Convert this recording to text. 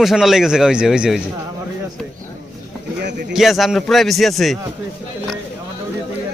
Emotional লেগেছে। ওই যে ওই যে ওই যে কি আছে আপনার প্রাইভেসি আছে।